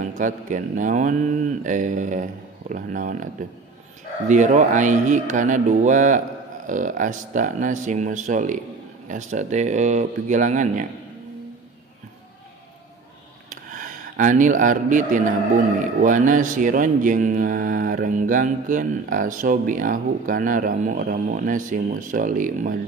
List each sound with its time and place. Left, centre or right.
0.0 s speech: right
4.3 s speech: right
13.5 s a sound: right
16.0 s speech: right